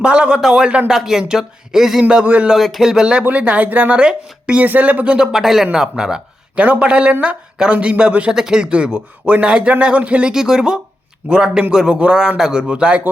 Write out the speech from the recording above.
ভালো কথা, well done ডাকি আনছত। এই জিম্বাবুয়ের লগে খেলবে বলে নাহিদ রানারে পিএসএল এ পর্যন্ত পাঠাইলেন না আপনারা। কেন পাঠাইলেন না? কারণ জিম্বাবুয়ের সাথে খেলতে হইব। ওই নাহিদ রানা এখন খেলে কি করবো? গোড়ার ডিম করবো, গোড়ার আন্ডা করবো, যাই।